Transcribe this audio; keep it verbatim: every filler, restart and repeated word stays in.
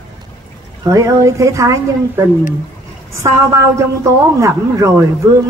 Hỡi ơi thế thái nhân tình, sao bao giông tố ngẫm rồi vương.